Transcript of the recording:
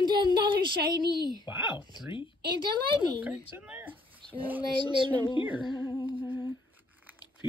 And another shiny. Wow, three And a lightning. Cards in there. So what is this one here?